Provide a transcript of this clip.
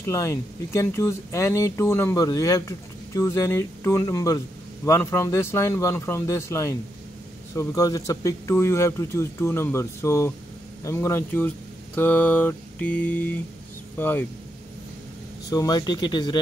Line. You can choose any two numbers. You have to choose any two numbers, one from this line, one from this line. So because it's a pick two, you have to choose two numbers. So I'm gonna choose 35. So my ticket is ready.